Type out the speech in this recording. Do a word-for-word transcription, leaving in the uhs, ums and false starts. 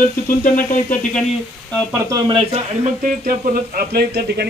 तिथून त्यांना काही त्या ठिकाणी परतावा मिळायचा आणि मग ते त्या परत आपल्या त्या ठिकाणी.